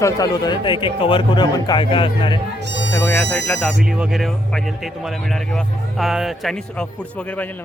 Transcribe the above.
Stall चालू होतं, तर एक एक कवर करू आपण काय काय असणार आहे. हे बघा, या साईडला दाबेली वगैरे पाहिजे ते तुम्हाला मिळणार आहे किंवा चायनीज फूड्स वगैरे पाहिजे ना.